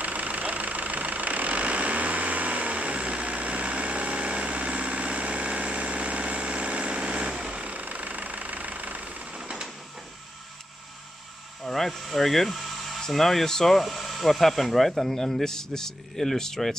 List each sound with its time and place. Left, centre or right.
0.0 s vehicle: right
7.6 s vehicle: right
9.3 s printer: centre
11.6 s a sound: centre
13.1 s speech: centre